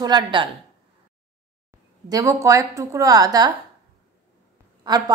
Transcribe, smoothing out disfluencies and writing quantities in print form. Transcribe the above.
ছোলার ডাল। দেব কয়েক টুকরো আদা আর।